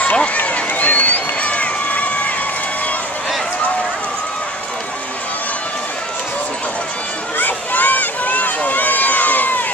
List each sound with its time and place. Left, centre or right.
0.0 s run: left
7.3 s run: left